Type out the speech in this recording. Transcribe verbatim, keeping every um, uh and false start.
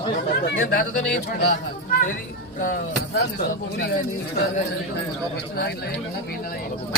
నేను దాతతోనే వేయించుకుంటా. ఏది ఆ, పూరి కానీ.